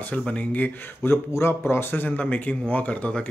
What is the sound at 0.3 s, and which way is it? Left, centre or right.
Speech, left.